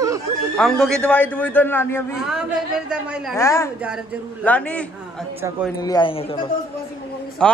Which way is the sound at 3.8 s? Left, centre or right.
Centre.